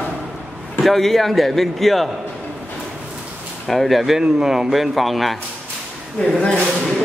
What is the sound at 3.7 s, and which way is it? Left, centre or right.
Speech, centre.